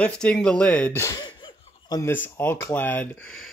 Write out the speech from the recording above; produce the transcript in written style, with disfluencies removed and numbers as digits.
Lifting the lid on this All-Clad